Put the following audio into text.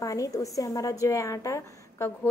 पानी, तो उससे हमारा जो है आटा का घोल।